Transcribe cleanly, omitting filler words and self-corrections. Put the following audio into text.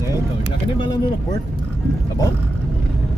É, então, já que nem vai lá no aeroporto, tá bom?